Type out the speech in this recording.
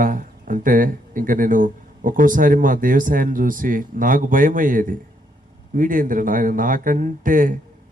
అంటే ఇంకా నేను ఒక్కోసారి మా దేవసాయాన్ని చూసి నాకు భయం అయ్యేది, వీడేంద్ర నాయన నాకంటే.